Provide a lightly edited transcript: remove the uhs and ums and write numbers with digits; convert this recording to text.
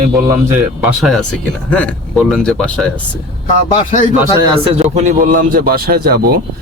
আমি বললাম যে বাসায় আছে কিনা, হ্যাঁ বললেন যে বাসায় আছে। হ্যাঁ, বাসায় আছে। যখনই বললাম যে বাসায় যাব,